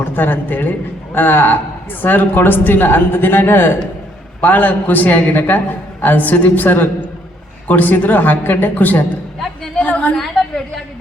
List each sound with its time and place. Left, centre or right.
0.0 s a man's voice: left
4.4 s a man's voice: left
10.2 s a sound: centre